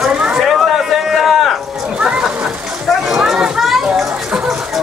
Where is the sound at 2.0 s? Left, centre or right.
Centre.